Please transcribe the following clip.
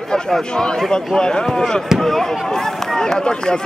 Až, třeba Kolář. Já taky, já.